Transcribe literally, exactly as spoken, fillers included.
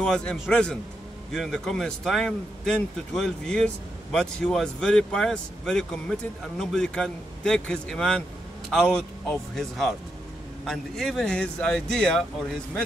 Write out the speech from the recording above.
Was imprisoned during the communist time, ten to twelve years, but he was very pious, very committed, and nobody can take his iman out of his heart. And even his idea or his method.